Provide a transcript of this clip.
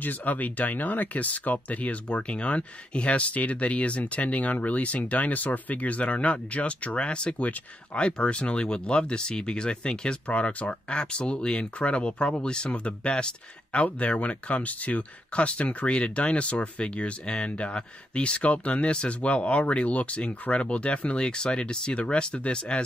Of a Deinonychus sculpt that he is working on. He has stated that he is intending on releasing dinosaur figures that are not just Jurassic, which I personally would love to see because I think his products are absolutely incredible, probably some of the best out there when it comes to custom created dinosaur figures, and the sculpt on this as well already looks incredible. Definitely excited to see the rest of this as